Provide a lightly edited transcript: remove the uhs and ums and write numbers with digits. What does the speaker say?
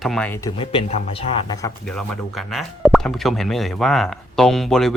ทำไมถึงไม่เป็นธรรมชาตินะครับ เดี๋ยวเรามาดูกันนะ ท่านผู้ชมเห็นไหมเอ่ยว่า ตรงบริเว